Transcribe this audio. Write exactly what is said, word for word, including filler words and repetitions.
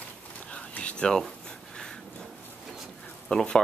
You're still a little far.